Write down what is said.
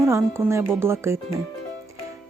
Ранку небо блакитне.